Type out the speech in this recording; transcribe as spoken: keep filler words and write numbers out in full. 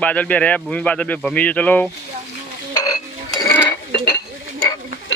બાદલ બે રહ્યા, ભૂમિ બાદલ બે ભમી. ચલો.